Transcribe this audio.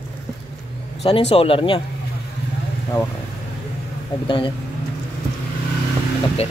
Saan yung solar niya? Hawak ka. Ay, bitangan niya. Kape.